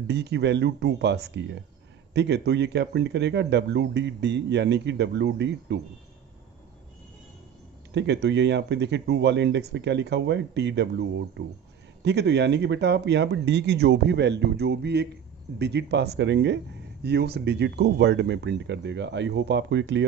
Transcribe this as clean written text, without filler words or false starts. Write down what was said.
D की value 2 पास की है, ठीक है, तो ये क्या प्रिंट करेगा, WDD यानी कि WD2। ठीक है, तो ये यहाँ पे देखिए 2 वाले इंडेक्स पे क्या लिखा हुआ है, TWO2। ठीक है, तो यानी कि बेटा आप यहाँ पे D की जो भी वैल्यू, जो भी एक डिजिट पास करेंगे, ये उस डिजिट को वर्ड में प्रिंट कर देगा। I hope आपको ये क्लियर।